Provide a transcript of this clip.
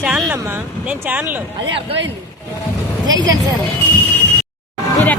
Channel అమ్మా, నేను channel. అదే అర్థమైంది. జై జనసేన. మీరు.